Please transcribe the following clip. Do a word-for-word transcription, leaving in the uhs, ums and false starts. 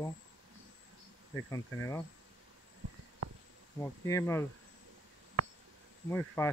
De contenedor. Como aquí vemos, muy fácil.